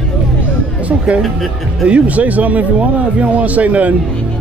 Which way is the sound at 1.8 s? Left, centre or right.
Right.